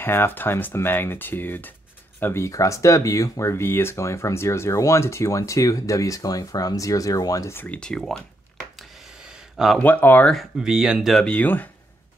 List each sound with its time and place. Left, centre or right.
0.0 s speech: left
2.4 s speech: left
7.6 s speech: centre
9.8 s speech: left
10.6 s speech: centre
11.2 s speech: left